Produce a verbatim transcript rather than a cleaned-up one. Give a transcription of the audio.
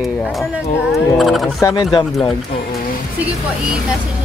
Ah, talaga? Yeah. Sam and Zam Vlog. Oo. Sige po, i-message.